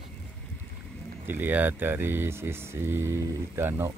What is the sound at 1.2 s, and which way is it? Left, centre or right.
Speech, right.